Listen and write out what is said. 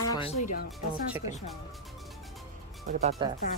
I actually don't. That's not chicken. Squishmallow. What about this?